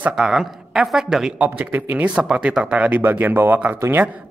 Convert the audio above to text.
Sekarang, efek dari objektif ini seperti tertera di bagian bawah kartunya.